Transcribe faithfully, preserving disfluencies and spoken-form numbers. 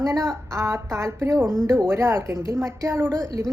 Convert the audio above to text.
അങ്ങനെ ആ താല്പര്യം ഉണ്ട് ഒരാൾക്കെങ്കിൽ മറ്റേ ആളോട് ലിവിങ്.